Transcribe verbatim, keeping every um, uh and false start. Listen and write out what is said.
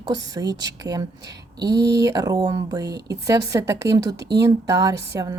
Косички, і ромби, і це все таким тут і інтарсія.